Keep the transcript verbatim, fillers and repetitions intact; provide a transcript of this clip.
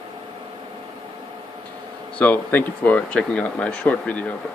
So thank you for checking out my short video.